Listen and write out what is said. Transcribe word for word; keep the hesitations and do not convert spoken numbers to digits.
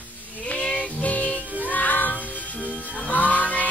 Here she comes. Come on.